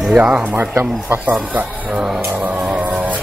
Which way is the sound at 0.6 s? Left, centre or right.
Right.